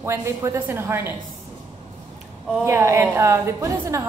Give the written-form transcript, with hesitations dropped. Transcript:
When they put us in a harness. Oh. Yeah, and they put us in a